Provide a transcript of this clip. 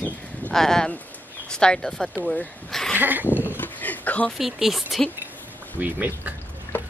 Start of a tour. Coffee tasting. We make.